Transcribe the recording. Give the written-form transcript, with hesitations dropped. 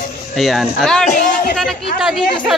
Ayan. At Gary, hindi kita nakita dito sa